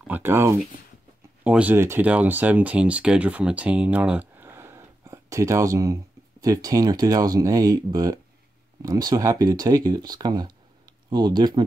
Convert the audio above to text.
Like, I always did a 2017 schedule from a team, not a 2015 or 2008, but I'm so happy to take it. It's kind of a little different.